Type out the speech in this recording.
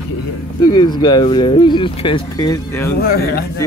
Look at this guy over there. He's just trying his pants down.